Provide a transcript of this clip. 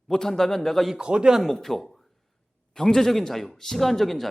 못한다면 내가 이 거대한 목표, 경제적인 자유, 시간적인 자유,